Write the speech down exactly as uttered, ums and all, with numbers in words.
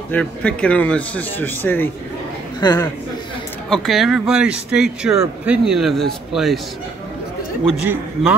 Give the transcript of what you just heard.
They're picking on the sister city. Okay, everybody state your opinion of this place. Would you, Mom?